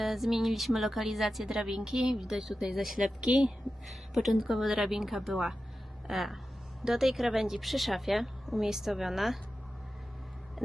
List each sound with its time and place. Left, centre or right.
0.0 s a woman's voice: centre
3.2 s speech: centre
3.8 s a woman's voice: centre